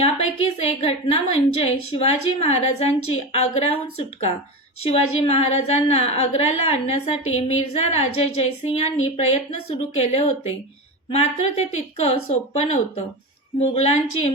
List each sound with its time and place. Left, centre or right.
0.6 s a woman's voice: left